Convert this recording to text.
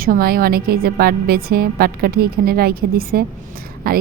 সময় অনেকেই যে পাট বেছে পাটকাঠি এখানে রাইখে দিছে। আর।